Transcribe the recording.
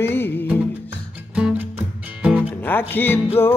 Breeze, and I keep blowing.